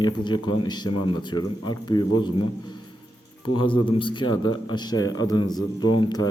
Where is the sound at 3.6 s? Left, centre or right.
Centre.